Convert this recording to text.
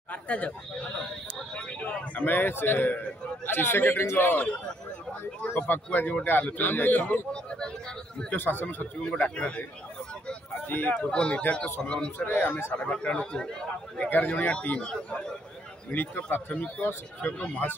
ଆମେ ଚିଫ୍ ସେକ୍ରେଟାରୀଙ୍କ ପାଖକୁ ଆଜି ଗୋଟେ ଆଲୋଚନା ଯାଇଥିଲୁ ମୁଖ୍ୟ ଶାସନ ସଚିବଙ୍କ ଡାକରାରେ। ଆଜି ପୂର୍ବ ନିର୍ଦ୍ଧାରିତ ସମୟ ଅନୁସାରେ ଆମେ 12:30 ବେଳକୁ 11 ଜଣିଆ ଟିମ୍ ମିଳିତ ପ୍ରାଥମିକ ଶିକ୍ଷକ ମହା।